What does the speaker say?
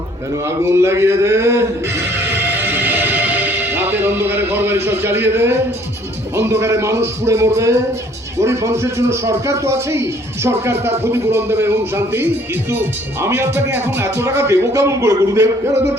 কেন আগুন লাগিয়ে দে, রাতের অন্ধকারে ঘর বাড়ি সব জ্বালিয়ে দে, অন্ধকারে মানুষ পুড়ে মরবে। গরিব মানুষের জন্য সরকার তো আছেই, সরকার তার ক্ষতিপূরণ দেবে। ওম শান্তি। কিন্তু আমি আপনাকে এখন এত টাকা দেবো কেমন করে গুরুদেব? কেন, তোর